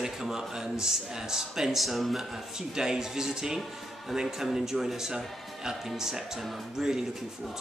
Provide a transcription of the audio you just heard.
Going to come up and spend a few days visiting and then come and join us up in September. I'm really looking forward.